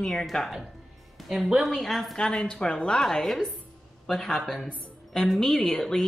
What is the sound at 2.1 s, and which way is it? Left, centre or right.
Speech, centre.